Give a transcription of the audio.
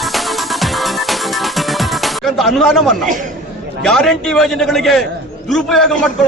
ಅನುದಾನವನ್ನ ಗ್ಯಾರಂಟಿ ಯೋಜನೆಗಳಿಗೆ ದುರುಪಯೋಗ ಮಾಡಿಕೊಳ್ಳುವ.